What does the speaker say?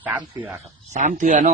สามเทื่อครับ สามเทื่อเนาะ